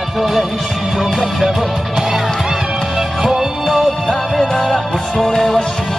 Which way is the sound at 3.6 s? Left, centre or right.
Centre.